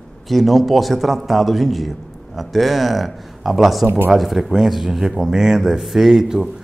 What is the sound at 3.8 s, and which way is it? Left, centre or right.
Speech, right.